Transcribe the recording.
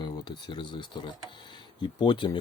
Ці резистори. І потім,